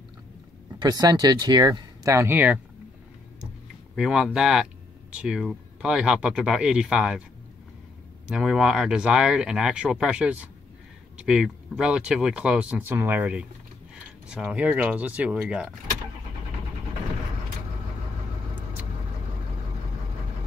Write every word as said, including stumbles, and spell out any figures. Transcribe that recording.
Percentage here, down here, we want that to probably hop up to about eighty-five. Then we want our desired and actual pressures to be relatively close in similarity. So here goes. Let's see what we got.